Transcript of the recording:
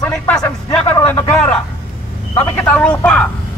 Fasilitas yang disediakan oleh negara. Tapi kita lupa.